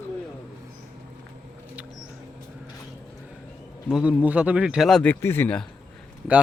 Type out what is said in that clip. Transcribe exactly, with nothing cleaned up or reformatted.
নতুন মোচা তো বেশি ঠেলা দেখতেছি না। গাছ।